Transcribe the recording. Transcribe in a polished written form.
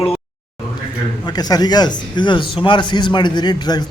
Okay sir, ಈಗ ಇದು ಸುಮಾರು ಸೀಸ್ ಮಾಡಿದ್ದೀರಿ ಡ್ರಗ್ಸ್.